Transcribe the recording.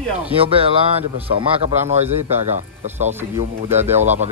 Aqui em Uberlândia, pessoal. Marca pra nós aí, PH. O pessoal seguiu o Dedéu lá pra ver.